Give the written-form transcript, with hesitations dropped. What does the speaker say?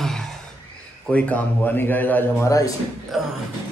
कोई काम हुआ नहीं गाइस आज हमारा। इस।